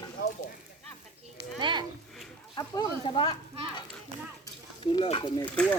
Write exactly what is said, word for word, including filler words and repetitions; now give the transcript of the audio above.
แม่ เอาปุ้งใช่ปะ สุดแล้วแต่แม่ครัว